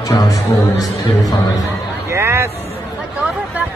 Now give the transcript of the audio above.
Josh Olds, table 5. Yes! Let go of it back.